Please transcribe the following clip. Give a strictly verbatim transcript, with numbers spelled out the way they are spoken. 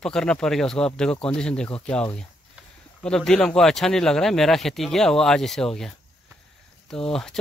पकड़ना पड़ गया उसको। अब देखो कंडीशन देखो क्या हो गया, मतलब दिल हमको अच्छा नहीं लग रहा है। मेरा खेती गया वो आज ऐसे हो गया। तो।